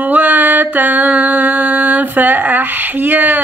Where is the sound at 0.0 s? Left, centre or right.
Right.